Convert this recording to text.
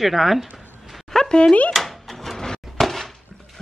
Shirt on. Hi, Penny.